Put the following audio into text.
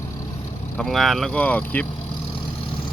ทำงานแล้วก็คลิป